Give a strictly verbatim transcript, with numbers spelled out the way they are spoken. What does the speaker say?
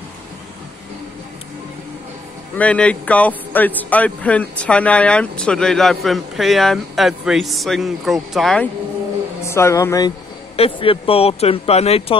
Mini golf is open ten A M till eleven P M every single day. So I mean, if you're bored in Benidorm,